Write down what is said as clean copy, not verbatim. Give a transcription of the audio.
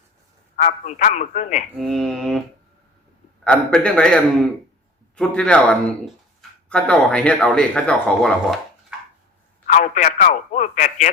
ครับ เพิ่งทำเมื่อคืนนี่ อันเป็นจังได อันชุดที่แล้ว อันเขาเจ้าให้เฮ็ดเอาเลขเขาเจ้าเข้าบ่ล่ะพ่อ เข้า 89 โอ้ย 87